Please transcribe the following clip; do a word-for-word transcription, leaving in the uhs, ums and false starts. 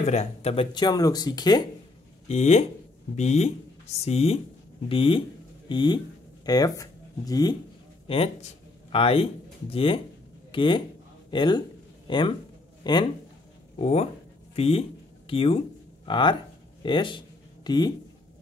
तो बच्चों हम लोग सीखे A B C D E F G H I J K L M N O P Q R S T।